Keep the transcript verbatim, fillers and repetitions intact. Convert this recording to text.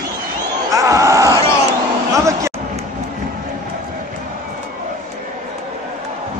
Ah! Ma perché?